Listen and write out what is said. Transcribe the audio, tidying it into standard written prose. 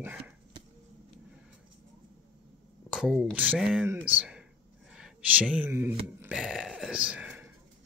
Cole Sands, Shane Baz.